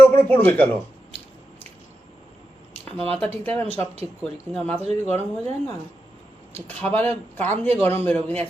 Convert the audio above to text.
উপরে পড়বে কেন? আমার মাথা ঠিক থাকলে আমি সব ঠিক করি, কিন্তু আমার মাথা যদি গরম হয়ে যায় না, খাবারের কান দিয়ে গরম বেরোবে। কিন্তু।